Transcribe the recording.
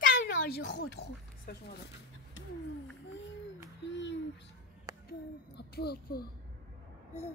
ناجی خود خود. سرشون. بابا.